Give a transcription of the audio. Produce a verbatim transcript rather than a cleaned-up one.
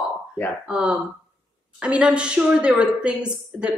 Yeah. Um, I mean, I'm sure there were things that